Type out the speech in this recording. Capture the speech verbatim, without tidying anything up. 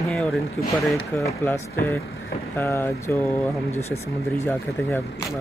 हैं और इनके ऊपर एक प्लास्टिक जो हम जिसे समुद्री जा कहते हैं या।